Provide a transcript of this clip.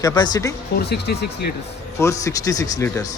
Capacity? 466 litres. 466 litres.